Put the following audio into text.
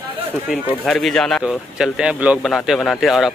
सुशील को घर भी जाना। तो चलते हैं ब्लॉग बनाते बनाते और।